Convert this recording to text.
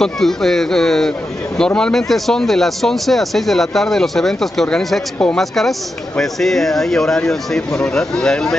Normalmente son de las 11 a 6 de la tarde los eventos que organiza Expo Máscaras. Pues sí, hay horarios, sí, pero realmente.